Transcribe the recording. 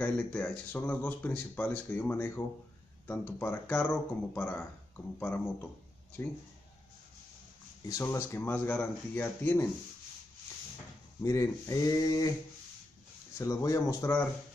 KLTH. Son las dos principales que yo manejo, tanto para carro como para moto, ¿sí? Y son las que más garantía tienen. Miren, se las voy a mostrar.